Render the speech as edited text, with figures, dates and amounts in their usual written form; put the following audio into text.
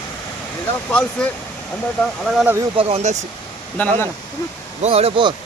இதுதான் ஃபால்ஸு. அந்த அழகான வியூ பார்க்க வந்தாச்சு. இந்தாண்ணா. போங்க, அப்படியே போ.